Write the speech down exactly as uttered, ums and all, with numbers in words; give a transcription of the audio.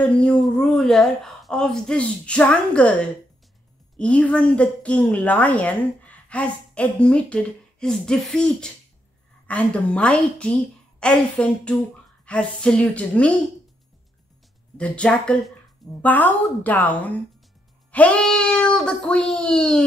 New ruler of this jungle. Even the king lion has admitted his defeat, and the mighty elephant too has saluted me. The jackal bowed down. Hail the queen!